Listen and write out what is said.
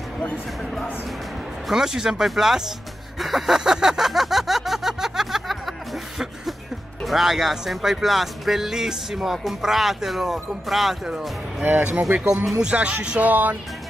Conosci Senpai Plus? Raga, Senpai Plus, bellissimo, compratelo, compratelo. Siamo qui con Musashi Son.